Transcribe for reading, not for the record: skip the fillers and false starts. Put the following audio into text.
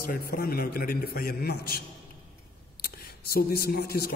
Foramina, we can identify a notch. So this notch is called